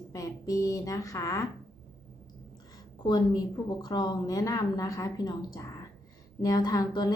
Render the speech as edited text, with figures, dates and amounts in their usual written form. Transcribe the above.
18 ปีนะคะ ควรมีผู้ปกครองแนะนำนะคะพี่น้องจ๋า แนวทางตัวเล